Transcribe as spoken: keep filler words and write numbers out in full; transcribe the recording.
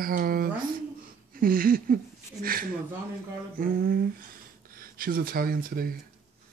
House. Right? And some lasagna and garlic bread. Mm. She's Italian today.